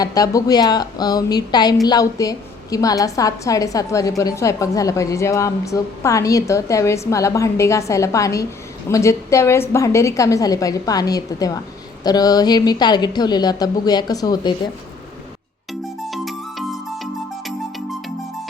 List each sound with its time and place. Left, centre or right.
0.0 s a woman's voice: centre
16.0 s music: centre